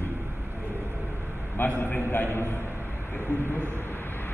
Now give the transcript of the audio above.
Más de 30 años que juntos.